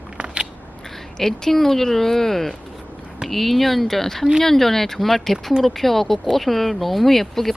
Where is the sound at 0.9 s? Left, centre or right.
Centre.